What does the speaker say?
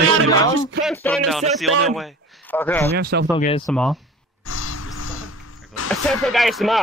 Put him down, it's the only way. Okay. Can we have Self-Dog ASMR? Self-Dog ASMR.